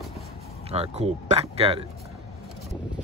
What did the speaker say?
All right, cool. Back at it.